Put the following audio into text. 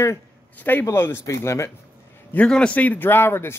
Stay below the speed limit. You're going to see the driver that's